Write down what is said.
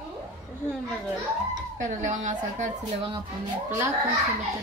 Eso no me duele. Pero le van a sacar, se le van a poner placas, se le